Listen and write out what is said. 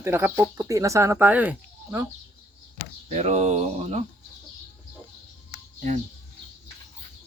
Nakaputi na sana tayo eh, no? Pero, no? Yan.